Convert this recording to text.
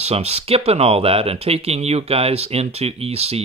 So I'm skipping all that and taking you guys into